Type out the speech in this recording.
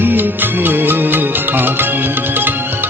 দিয়েছে ফাঁকি।